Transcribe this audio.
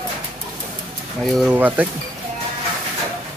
Mayer Robotics.